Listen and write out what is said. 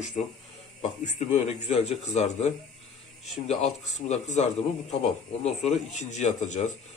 Bak üstü böyle güzelce kızardı. Şimdi alt kısmı da kızardı mı bu tamam. Ondan sonra ikinciyi atacağız.